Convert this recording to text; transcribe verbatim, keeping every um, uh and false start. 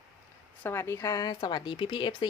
สวัสดีค่ะ สวัสดีพี่พี่ FC.